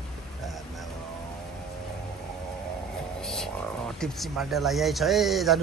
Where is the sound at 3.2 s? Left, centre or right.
Centre.